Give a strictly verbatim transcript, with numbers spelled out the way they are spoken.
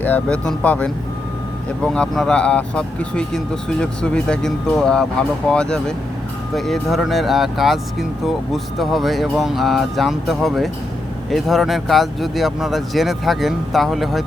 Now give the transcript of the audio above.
বেতন পাবেন এবং আপনারা সব কিছুই কিন্তু সুযোগ সুবিধা কিন্তু ভালো পাওয়া যাবে। তো এই ধরনের কাজ কিন্তু বুঝতে হবে এবং জানতে হবে। এই ধরনের কাজ যদি আপনারা জেনে থাকেন তাহলে হয়তো।